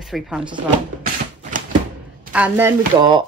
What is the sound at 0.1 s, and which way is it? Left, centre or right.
Speech, centre.